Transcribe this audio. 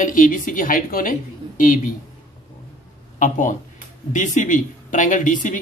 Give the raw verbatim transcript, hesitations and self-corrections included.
A B C की height कौन है? A B upon D C B, triangle D C B.